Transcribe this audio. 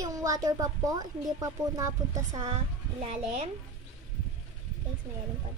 Yung water pa po, hindi pa po napunta sa ilalim. Guys, mayroon pa.